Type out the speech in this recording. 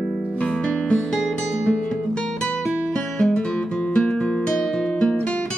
(no speech)